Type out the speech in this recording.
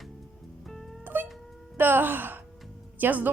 Давай. Да. Я здох.